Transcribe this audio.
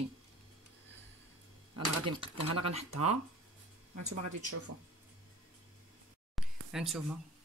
أنا غادي نقطعها، أنا غنحطها، هانتوما غادي تشوفوا. هانتوما.